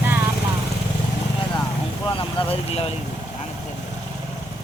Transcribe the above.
ஆமாம். உண்மைதான். உன் கூட நம்ம தான் வயிறுக்குள்ள வலிக்குது. நானே தெரியல.